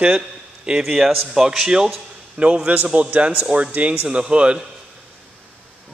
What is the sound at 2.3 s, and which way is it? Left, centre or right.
A man's voice, right.